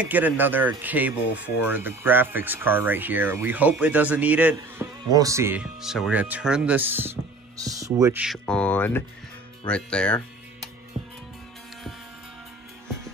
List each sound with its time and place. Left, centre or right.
0.0 s speech: centre